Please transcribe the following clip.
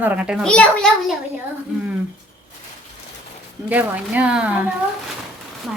ഉറങ്ങട്ടെ. ഇല്ല, ഇല്ല, ഇല്ല, ഇല്ല. എന്റെ പൊന്നോ.